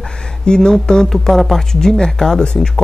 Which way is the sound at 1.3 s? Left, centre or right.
Centre.